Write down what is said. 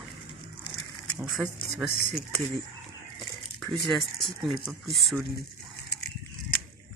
En fait, ce qui se passe, c'est qu'elle est plus élastique mais pas plus solide.